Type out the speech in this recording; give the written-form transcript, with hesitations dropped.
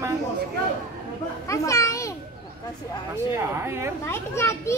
Kasih air. Kasih air. Baik jadi.